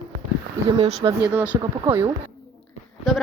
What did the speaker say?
Idziemy już pewnie do naszego pokoju. Dobra.